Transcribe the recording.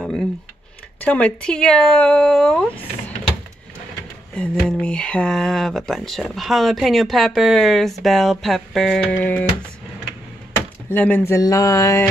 Tomatillos. And then we have a bunch of jalapeno peppers, bell peppers, lemons and lime.